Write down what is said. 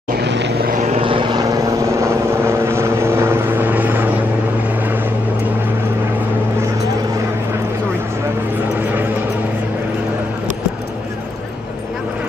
(no speech)